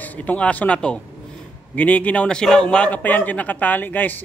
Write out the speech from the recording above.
Itong aso na to, giniginaw na sila. Umaga pa yan dyan nakatali guys.